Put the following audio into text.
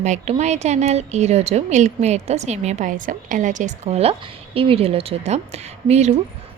Back to my channel. ఈరోజు milk మేడ్తో సేమియా పాయసం ఎలా చేసుకోవాలో ఈ వీడియోలో చూద్దాం. మీరు